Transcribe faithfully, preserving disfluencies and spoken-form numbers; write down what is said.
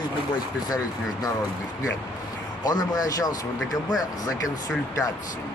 Любой специалист международных. Нет. Он обращался в О Д К Б за консультацией.